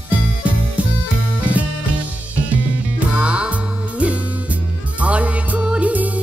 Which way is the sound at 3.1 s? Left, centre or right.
Right.